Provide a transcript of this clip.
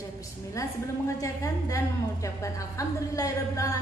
Bismillah sebelum mengerjakan dan mengucapkan alhamdulillahirabbil.